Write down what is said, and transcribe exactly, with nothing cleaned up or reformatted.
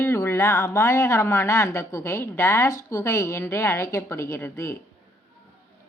உள்ள அபாயகரமான அந்த குகை டேஷ் குகை என்றே அழைக்கப்படுகிறது.